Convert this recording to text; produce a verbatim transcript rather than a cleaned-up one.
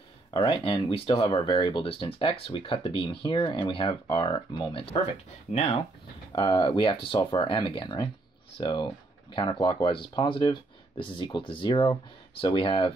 All right, and we still have our variable distance x. We cut the beam here, and we have our moment. Perfect. Now, uh, we have to solve for our m again, right? So counterclockwise is positive. This is equal to zero. So we have